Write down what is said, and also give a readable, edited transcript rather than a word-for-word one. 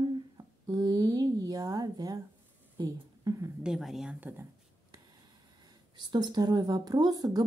I, ya və I. D variantıdır. 102 вопрос. Г.